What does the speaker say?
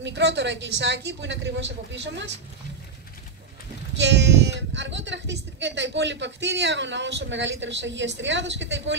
Μικρότερο εκκλησάκι που είναι ακριβώς από πίσω μας. Και αργότερα χτίστηκαν τα υπόλοιπα κτίρια, ο ναός ο μεγαλύτερος της Αγίας Τριάδος και τα υπόλοιπα.